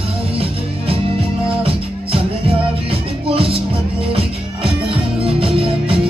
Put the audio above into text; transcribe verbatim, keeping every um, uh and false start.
සඳයාවි උකුල් සුවදේවි. අදහන්න.